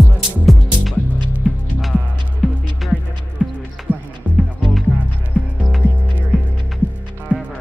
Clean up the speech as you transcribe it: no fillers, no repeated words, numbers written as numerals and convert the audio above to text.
I think you must explain. It would be very difficult to explain the whole concept in this brief period. However,